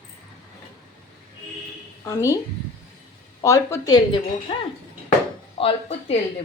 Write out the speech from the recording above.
আমি অল্প তেল দেব, হ্যাঁ, অল্প তেল দেব।